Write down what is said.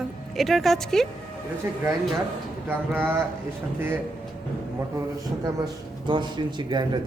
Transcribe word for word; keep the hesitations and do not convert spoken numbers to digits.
এটার কাজ কি? এটা হচ্ছে গ্রাইন্ডার। এটা আমরা এর সাথে মোটরের সাথে আমরা দশ ইঞ্চি গ্রাইন্ডার।